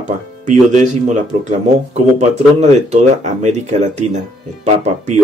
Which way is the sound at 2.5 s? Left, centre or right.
Right.